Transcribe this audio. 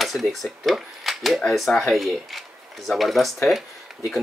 से देख सकते हो, ये ऐसा है, ये ज़बरदस्त है दिखने।